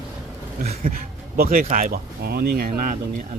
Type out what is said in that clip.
บ่เคยขายบ่อ๋อ นี่ไงหน้าตรงนี้